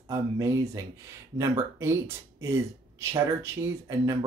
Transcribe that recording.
Amazing. Number 8 is cheddar cheese, and number